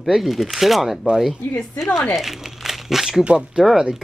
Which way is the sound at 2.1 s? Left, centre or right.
Centre.